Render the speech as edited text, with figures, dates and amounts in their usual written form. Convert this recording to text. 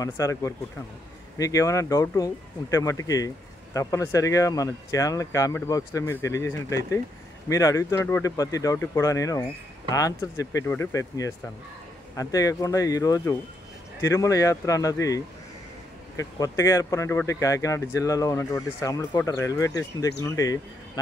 మనసారా కోరుకుంటున్నాను. మీకు ఏమైనా డౌట్ ఉంటే మట్టుకి తప్పనిసరిగా మన ఛానల్ కామెంట్ బాక్స్లో మీరు తెలియజేసినట్లయితే మీరు అడుగుతున్నటువంటి ప్రతి డౌట్ కూడా నేను ఆన్సర్ చెప్పేటువంటి ప్రయత్నం చేస్తాను. అంతేకాకుండా ఈరోజు తిరుమల యాత్ర అన్నది కొత్తగా ఏర్పడినటువంటి కాకినాడ జిల్లాలో ఉన్నటువంటి సామర్లకోట రైల్వే స్టేషన్ దగ్గర నుండి.